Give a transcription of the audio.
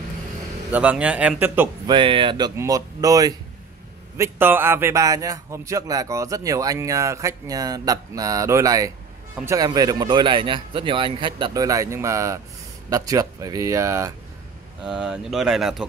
Dạ vâng nhá, em tiếp tục về được một đôi Victor AV3 nhá. Hôm trước là có rất nhiều anh khách đặt đôi này. Hôm trước em về được một đôi này nhá. Rất nhiều anh khách đặt đôi này nhưng mà đặt trượt bởi vì những đôi này là thuộc.